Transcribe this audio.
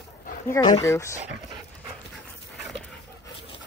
You guys are goofs.